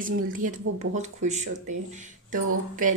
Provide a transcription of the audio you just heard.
मिलती है तो वो बहुत खुश होते हैं। तो पहले।